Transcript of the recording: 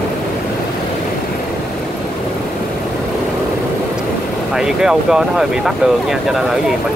Tại vì cái Âu Cơ nó hơi bị tắc đường nha, cho nên là cái gì mình.